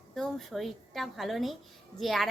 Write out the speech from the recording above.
একদম শরীরটা ভালো নেই যে আর।